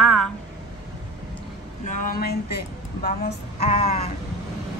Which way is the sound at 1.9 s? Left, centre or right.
Left.